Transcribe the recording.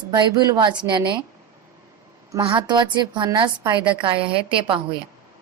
Bible वाचण्याने महत्त्वाचे 50 फायदा काय आहे ते पाहूया.